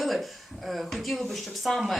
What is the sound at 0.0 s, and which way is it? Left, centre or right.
Speech, centre.